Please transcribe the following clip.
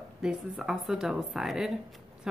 This is also double-sided. So